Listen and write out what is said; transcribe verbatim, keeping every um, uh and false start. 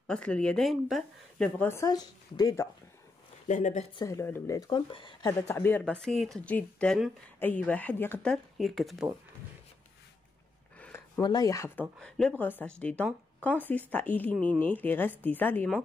غسل اليدين ب le brossage des dents. لهنا باه تسهلوا على ولادكم، هذا تعبير بسيط جدا، اي واحد يقدر يكتبه والله يحفظه. Le brossage des dents consiste à éliminer les restes des aliments.